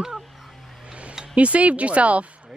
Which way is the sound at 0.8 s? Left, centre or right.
Right.